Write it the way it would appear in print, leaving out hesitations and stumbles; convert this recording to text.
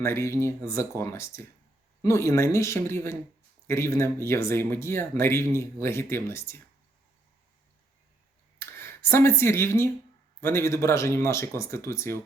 На рівні законності. Ну і найнижчим рівнем є взаємодія на рівні легітимності. Саме ці рівні, вони відображені в нашій Конституції.